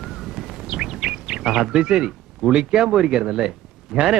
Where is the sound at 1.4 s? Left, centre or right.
Centre.